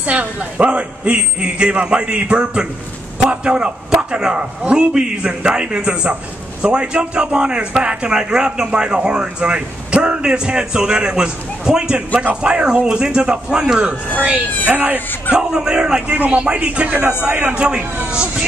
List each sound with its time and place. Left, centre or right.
0.0 s a man's voice: right
15.3 s a man's voice: centre